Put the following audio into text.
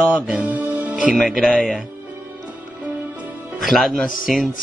Ogenj, ki me greje, hladna senca.